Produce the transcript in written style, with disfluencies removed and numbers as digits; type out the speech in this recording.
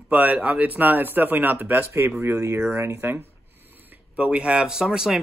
But it's definitely not the best pay-per-view of the year or anything. But we have SummerSlam.